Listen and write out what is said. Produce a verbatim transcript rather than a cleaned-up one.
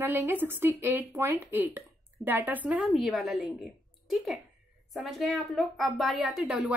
लेंगे sixty eight point eight, debtors में हम ये वाला लेंगे, ठीक है, समझ गए आप लोग। अब बारी आती है डब्ल्यू।